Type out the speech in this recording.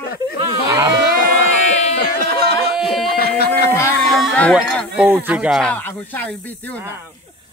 Puchica. Ajuchado, invite una.